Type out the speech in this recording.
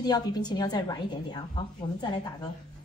要比冰淇淋要再软一点点啊。好，我们再来打个。